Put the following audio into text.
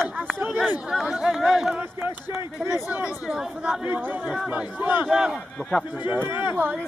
Can I shot this ball for that ball? Yes, mate. Look after it though. What?